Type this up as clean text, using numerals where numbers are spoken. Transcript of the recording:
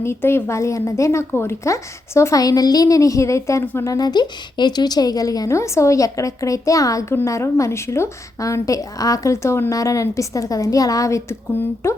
మనీతో ఇవ్వాలి అన్నదే నా కోరిక. సో ఫైనల్లీ నేను ఏదైతే అనుకున్నానో అది అచీవ్ చేయగలిగాను. సో ఎక్కడెక్కడైతే ఆగి ఉన్నారో మనుషులు, అంటే ఆకలితో ఉన్నారని అనిపిస్తుంది కదండి, అలా వెతుక్కుంటూ.